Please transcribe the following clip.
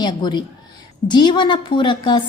ಗುರಿ. ಜೀವನ ಪೂರಕ.